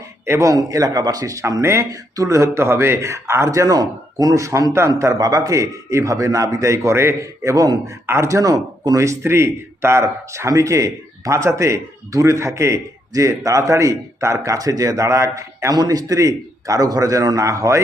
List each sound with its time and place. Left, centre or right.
0.3 s a man's voice: right
8.0 s a man's voice: right
15.7 s a man's voice: right